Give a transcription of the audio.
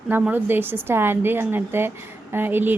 നമ്മൾ ഉദ്ദേശിച്ച സ്റ്റാൻഡ് അങ്ങനത്തെ LED.